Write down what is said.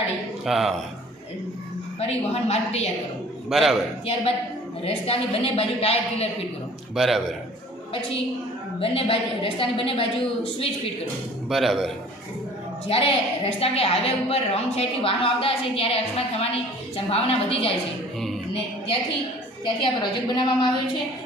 પરિવહન માર્ગ તૈયાર કરો. ત્યારબાદ રસ્તાની બંને બાજુ tyre killer fit કરો. પછી બંને બાજુ, રસ્તાની બંને બાજુ સ્વિચ ફિટ કરો. જ્યારે રસ્તા કે હાઈવે ઉપર રોંગ સાઈડથી વાહનો આવતા હશે ત્યારે અકસ્માત થવાની સંભાવના વધી જાય છે. ને ત્યાંથી આ પ્રોજેક્ટ બનાવવામાં આવ્યો છે.